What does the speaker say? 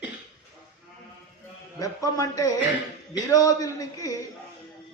వెప్పం అంటే విరోధులనికి.